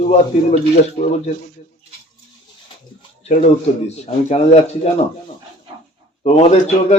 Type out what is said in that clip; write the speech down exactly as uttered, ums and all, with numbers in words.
দুবার তিনবার জিজ্ঞেস করে বলছে, ছেলেটা উত্তর দিচ্ছে, আমি কেন যাচ্ছি জানো? তোমাদের চোখ।